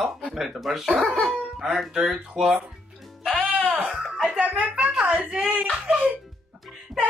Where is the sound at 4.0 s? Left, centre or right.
Centre.